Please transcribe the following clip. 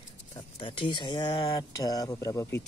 Tadi saya ada beberapa biji.